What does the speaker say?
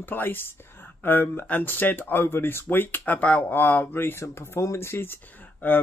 Place and said over this week about our recent performances.